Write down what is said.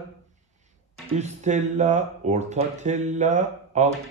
Üst tella, orta tella, alt.